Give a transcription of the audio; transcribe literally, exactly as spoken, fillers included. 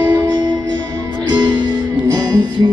Ninety-three.